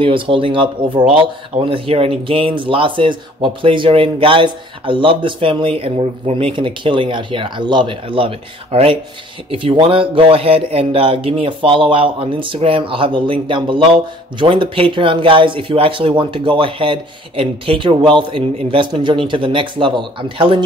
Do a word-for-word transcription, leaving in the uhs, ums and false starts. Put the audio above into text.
Is holding up overall. I want to hear any gains, losses, what plays you're in. Guys, I love this family and we're, we're making a killing out here. I love it. I love it. All right. If you want to go ahead and uh, give me a follow out on Instagram, I'll have the link down below. Join the Patreon, guys, if you actually want to go ahead and take your wealth and investment journey to the next level. I'm telling you.